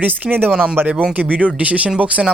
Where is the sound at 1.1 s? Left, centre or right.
Right.